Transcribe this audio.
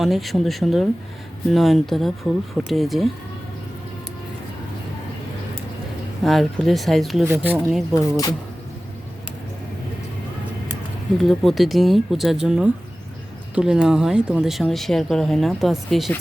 অনেক সুন্দর সুন্দর নয়নতারা ফুল ফোটে যে। আর ফুলের সাইজগুলো দেখো অনেক বড় বড়। এগুলো প্রতিদিনই পূজার জন্য তুলে নেওয়া হয়, তোমাদের সঙ্গে শেয়ার করা হয় না। তো আজকে এসেছি।